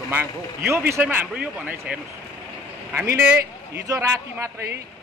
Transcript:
माग हो। यो विषयमा हाम्रो यो भनाइ छ, हेर्नुहोस्, हामीले हिजो राति मात्रै।